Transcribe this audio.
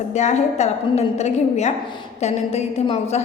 सध्या आहे, तर आपण नंतर घेऊया. त्यानंतर इथे माऊचा.